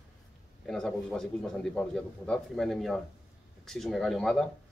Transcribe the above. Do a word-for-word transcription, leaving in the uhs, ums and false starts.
Ένας από τους βασικούς μας αντιπάλους για το πρωτάθλημα. Είναι μια εξίσου μεγάλη ομάδα.